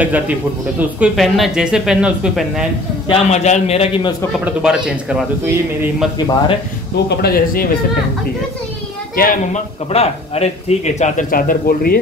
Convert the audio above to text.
लग जाती है फुट फुट, तो उसको ही पहनना है, जैसे पहनना है उसको ही पहनना है। क्या मजाल मेरा कि मैं उसको कपड़ा दोबारा चेंज करवा दूँ, तो ये मेरी हिम्मत के बाहर है। तो वो कपड़ा जैसे चाहिए वैसे पहनती है। क्या है मम्मा कपड़ा? अरे ठीक है, चादर चादर बोल रही है।